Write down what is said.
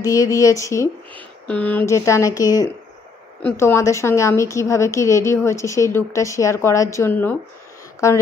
দিয়ে দিয়েছি, যেটা নাকি তোমাদের সঙ্গে আমি কিভাবে কি রেডি হয়েছি সেই লুকটা শেয়ার করার জন্য। কারণ।